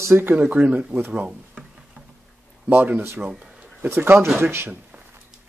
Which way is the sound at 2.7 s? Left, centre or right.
Right.